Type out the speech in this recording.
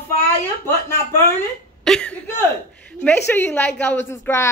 Fire, but not burning. You're good. Make sure you like, comment, subscribe.